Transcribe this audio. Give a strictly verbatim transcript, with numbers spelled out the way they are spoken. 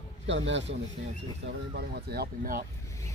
He's got a mess on his hands here, so if anybody wants to help him out.